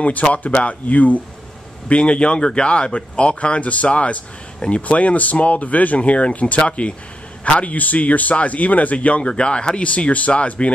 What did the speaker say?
We talked about you being a younger guy, but all kinds of size, and you play in the small division here in Kentucky. How do you see your size, even as a younger guy, how do you see your size being